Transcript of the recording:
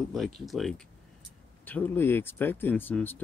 Look like you're like totally expecting some stuff.